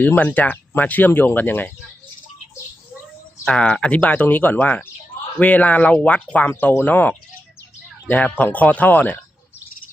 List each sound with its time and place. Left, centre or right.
0.0 s speech: left
3.4 s speech: centre